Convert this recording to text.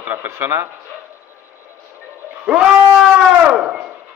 Otra persona. ¡Ah!